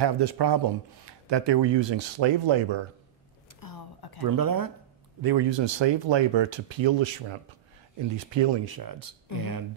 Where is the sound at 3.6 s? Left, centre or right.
Left.